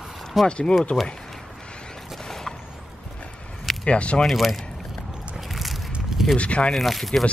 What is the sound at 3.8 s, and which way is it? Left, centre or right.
Speech, left.